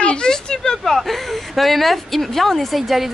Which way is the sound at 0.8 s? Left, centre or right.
Centre.